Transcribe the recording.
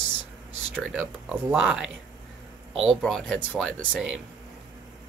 Straight up a lie. All broadheads fly the same.